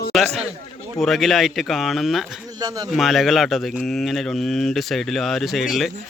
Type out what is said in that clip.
പുറകിലായിട്ട് കാണുന്ന മലകളാട്ടത്. ഇങ്ങനെ രണ്ട് സൈഡിലും, ആ ഒരു സൈഡിൽ.